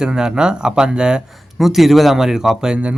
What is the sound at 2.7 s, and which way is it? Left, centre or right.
Speech, right.